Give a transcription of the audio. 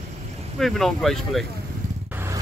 Moving on gracefully.